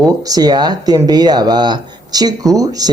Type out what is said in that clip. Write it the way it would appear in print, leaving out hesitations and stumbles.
ဆရာသင်ပေးတာပါ။ ချစ်ကူ။